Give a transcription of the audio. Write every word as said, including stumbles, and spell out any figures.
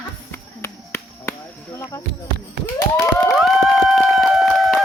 Malakas.